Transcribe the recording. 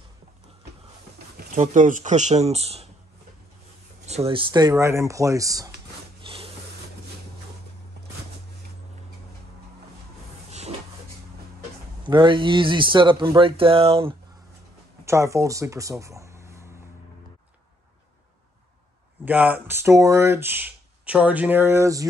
Took those cushions so they stay right in place. Very easy setup and breakdown. Trifold sleeper sofa. Got storage, charging areas,